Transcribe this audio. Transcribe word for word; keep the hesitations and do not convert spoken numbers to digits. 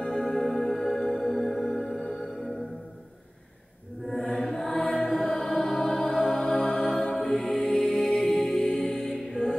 Let my love be.